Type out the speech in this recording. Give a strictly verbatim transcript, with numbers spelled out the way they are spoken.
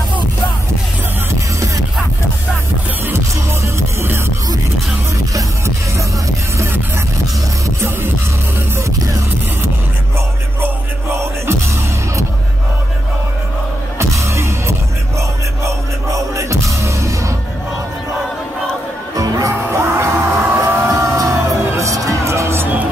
The streets are slow.